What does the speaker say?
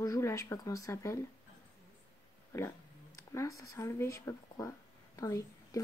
Joue là, je sais pas comment ça s'appelle. Voilà. Mince, ça s'est enlevé, je sais pas pourquoi. Attendez.